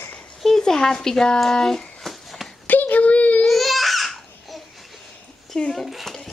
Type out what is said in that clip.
He's a happy guy. Peekaboo. Do it again.